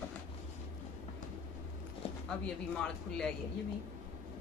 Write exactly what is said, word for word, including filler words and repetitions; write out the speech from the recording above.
अभी अभी माल खुल है ये भी।